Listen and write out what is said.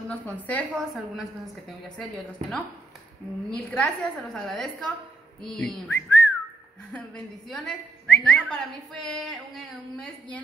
Unos consejos, algunas cosas que tengo que hacer y otras que no. Mil gracias, se los agradezco y bendiciones. Enero para mí fue un mes lleno.